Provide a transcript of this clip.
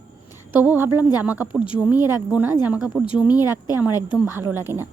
তবুও ভাবলাম জামা কাপড় জমিয়ে রাখবো না, জামা কাপড় জমিয়ে রাখতে আমার একদম ভালো লাগে না।